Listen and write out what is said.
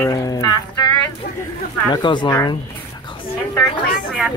Masters. Knuckles, Lauren. In third place, we have